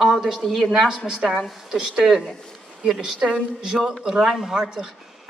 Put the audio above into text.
Ouders die hier naast me staan te steunen. Jullie steun zo ruimhartig.